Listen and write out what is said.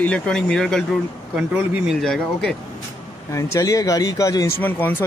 Electronic mirror control भी मिल जाएगा। Okay, and चलिए गाड़ी का जो इंस्ट्रूमेंट कंसोल।